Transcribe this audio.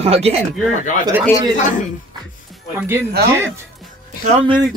Again. Oh my God, for the 8th time. I'm getting dipped. How many?